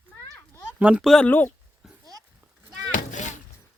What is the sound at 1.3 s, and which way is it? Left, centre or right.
Speech, left.